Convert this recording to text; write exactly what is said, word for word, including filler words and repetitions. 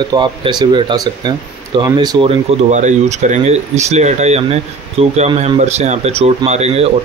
तो आप कैसे भी हटा सकते हैं। तो हम इस ओ रिंग को दोबारा यूज करेंगे, इसलिए हटाई हमने क्योंकि हम हैमर से यहाँ पे चोट मारेंगे और।